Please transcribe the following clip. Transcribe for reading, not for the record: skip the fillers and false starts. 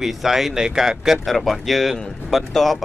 វិស័យនៃការគិតរបស់យើង។ បន្ទាប់។